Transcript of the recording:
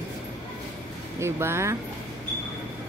Diba?